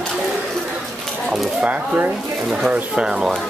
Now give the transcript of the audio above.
Of the factory and the Hearst family.